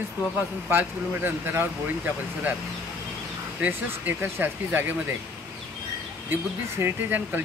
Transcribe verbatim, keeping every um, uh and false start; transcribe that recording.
स्तूपापासून पाच किलोमीटर अंतरावर बोळींच्या परिसरात त्रेसष्ट एकर शासकीय जागेमध्ये the Buddhist Heritage and Culture.